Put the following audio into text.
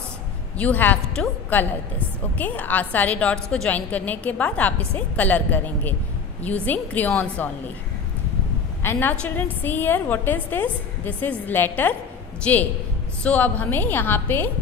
You have to colour this. Okay, सारे dots को join करने के बाद आप इसे कलर करेंगे using crayons only. And now children, see here, what is this? This is letter J. So अब हमें यहाँ पे